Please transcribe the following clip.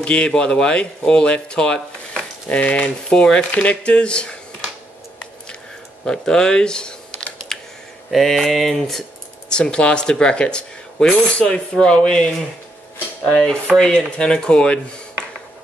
Gear, by the way, all F-type and 4F connectors like those, and some plaster brackets. We also throw in a free antenna cord.